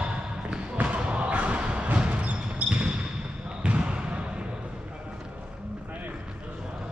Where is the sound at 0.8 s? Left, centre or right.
Right.